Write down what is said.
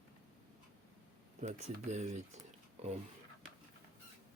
29 Ом.